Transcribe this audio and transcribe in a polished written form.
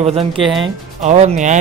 वज़न के हैं और न्याय।